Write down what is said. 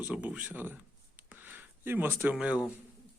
Забувся, але. І мастив милом.